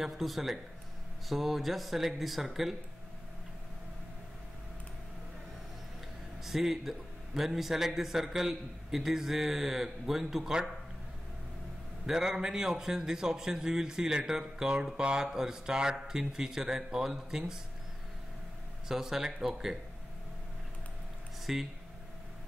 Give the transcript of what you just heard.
Have to select. So just select the circle. See, when we select this circle, it is going to cut. There are many options. These options we will see later, curved path or start, thin feature and all the things. So select OK. See.